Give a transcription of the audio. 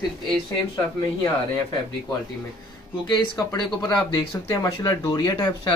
Same stuff में ही आ रहे हैं फैब्रिक क्वालिटी में, क्योंकि इस कपड़े के ऊपर आप देख सकते हैं माशाल्लाह डोरिया टाइप।